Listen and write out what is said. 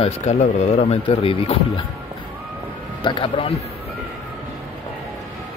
Escala verdaderamente ridícula. Está cabrón.